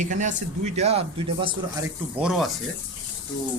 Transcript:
এখানে আছে দুইটা, আর দুইটা বাছুর আর একটু বড় আছে। তো।